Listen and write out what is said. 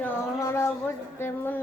할아버지 때문에.